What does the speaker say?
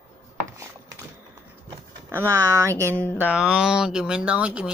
咁啊，見到見唔見到？見唔見？